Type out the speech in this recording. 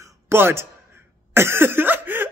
But.